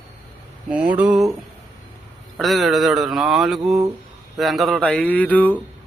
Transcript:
3, 4, వెనకాతల 5.